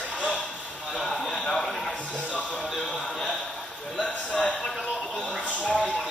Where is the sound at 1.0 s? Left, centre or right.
Centre.